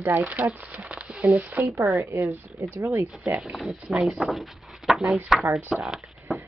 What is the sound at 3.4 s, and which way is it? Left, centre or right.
Speech, centre.